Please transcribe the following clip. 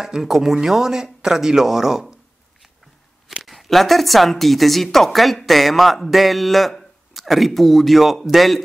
In comunione tra di loro. La terza antitesi tocca il tema del ripudio, del